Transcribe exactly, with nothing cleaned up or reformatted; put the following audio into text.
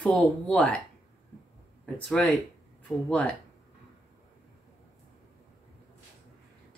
For what? That's right. For what?